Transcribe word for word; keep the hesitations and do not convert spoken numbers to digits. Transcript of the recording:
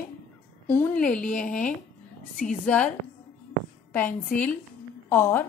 ऊन ले लिए हैं, सीजर, पेंसिल और।